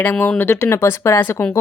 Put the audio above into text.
నుదుటిన పసుపు రాసి కుంకుమ.